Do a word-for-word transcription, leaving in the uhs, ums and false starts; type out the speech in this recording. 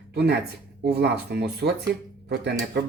Тунець у власному соці, проте не